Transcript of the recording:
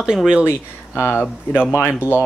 Nothing really, you know, mind-blowing.